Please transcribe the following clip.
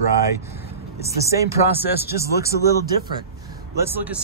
Dry. It's the same process, just looks a little different. Let's look at